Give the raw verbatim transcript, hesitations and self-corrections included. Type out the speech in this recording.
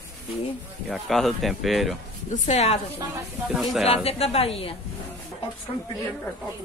E a Casa do Tempero. Do Ceasa. Aqui no Ceasa. Da Bahia.